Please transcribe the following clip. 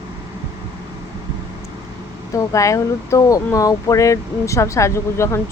তো গায়ে হলুদ তো উপরের সব সাজুগুজু এখন।